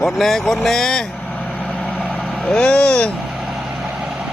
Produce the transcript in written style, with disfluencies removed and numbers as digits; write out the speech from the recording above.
กดแน่ กดแน่ เออ